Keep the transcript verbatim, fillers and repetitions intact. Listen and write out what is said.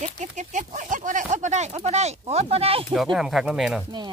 ก็บเก็บเก็บเก็บโอ๊ยโอ๊ยบ่ได้โอ๊ยบ่ได้โอ๊ยบ่ได้โอ๊ยบ่ได้ ดอกงามคักเนาะแม่เนาะ แม่